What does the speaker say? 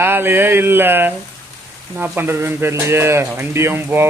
வேலையே இல்லை, என்ன பண்ணுறதுன்னு தெரியலையே. வண்டியும்.